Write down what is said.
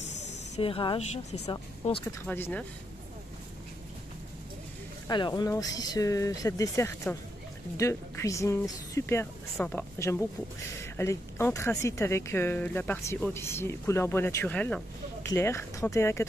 Serrage, c'est ça, 11,99. Alors, on a aussi cette desserte de cuisine super sympa, j'aime beaucoup. Elle est anthracite avec la partie haute ici, couleur bois naturel, clair, 31,99.